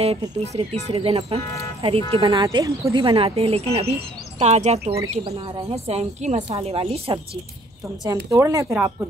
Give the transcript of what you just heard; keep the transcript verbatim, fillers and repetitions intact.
फिर दूसरे तीसरे दिन अपन ख़रीद के बनाते हैं, हम खुद ही बनाते हैं, लेकिन अभी ताज़ा तोड़ के बना रहे हैं सेम की मसाले वाली सब्ज़ी। तो हम सेम तोड़ लें, फिर आपको।